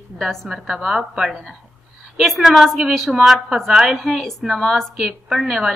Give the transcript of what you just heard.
10 मरतबा पढ़ लेना है। इस नमाज के बेशुमार फ़ज़ाइल हैं। इस नमाज के पढ़ने वाले।